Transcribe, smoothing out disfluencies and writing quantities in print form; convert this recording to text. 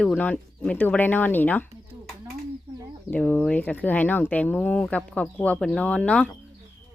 ตู้นอนแม่ตู้บ่ได้นอนนี่เนาะ แม่ตู้ก็นอนพุ่นแล้ว โดยก็คือให้น้องแตงโมกับครอบครัวเพิ่นนอนเนาะ